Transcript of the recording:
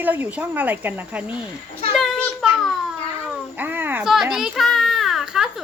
เราอยู่ช่องอะไรกันนะคะนี่ ลืมบอก สวัสดีค่ะเข้าสู่